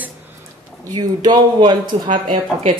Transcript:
You don't want to have air pockets.